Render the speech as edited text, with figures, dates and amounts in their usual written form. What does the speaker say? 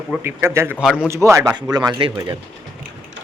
পুরো টিপটাপ, জাস্ট ঘর মুছবো আর বাসনগুলো মাজলেই হয়ে যাবে।